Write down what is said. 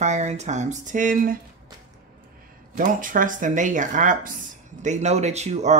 Firing times 10. Don't trust them. They your ops. They know that you are.